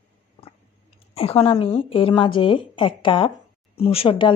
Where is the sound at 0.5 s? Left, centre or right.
Left.